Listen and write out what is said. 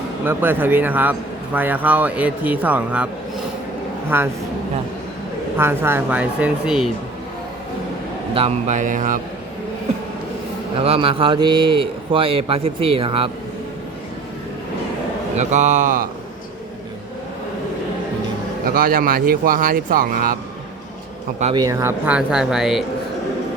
เมื่อเปิดสวิตช์นะครับ ไฟจะเข้า ST2 ครับ ผ่านสายไฟเส้นสีดำไปเลยครับ แล้วก็มาเข้าที่ขั้ว A ปลั๊ก14 นะครับ แล้วก็จะมาที่ขั้ว52 นะครับ ของปลั๊ก B นะครับ ผ่านสายไฟ